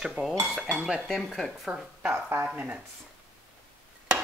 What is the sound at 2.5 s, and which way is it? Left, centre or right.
Speech, right.